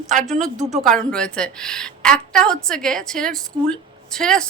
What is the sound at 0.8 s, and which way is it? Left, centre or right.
A woman's voice, centre.